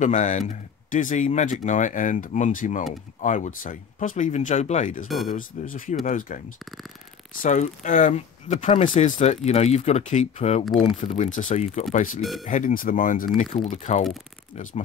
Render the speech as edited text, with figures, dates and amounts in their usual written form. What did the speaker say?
Bomberman, Dizzy, Magic Knight, and Monty Mole, I would say. Possibly even Joe Blade as well. There was a few of those games. So the premise is that, you know, you've got to keep warm for the winter, so you've got to basically head into the mines and nick all the coal as much.